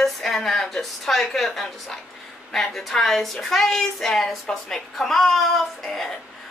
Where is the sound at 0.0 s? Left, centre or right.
Centre.